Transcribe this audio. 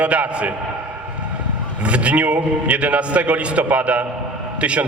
Rodacy, w dniu 11 listopada